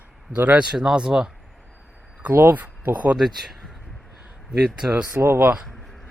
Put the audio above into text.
До речі, назва Клов походить від слова.